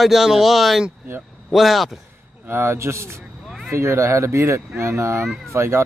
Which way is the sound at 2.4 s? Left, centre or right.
Right.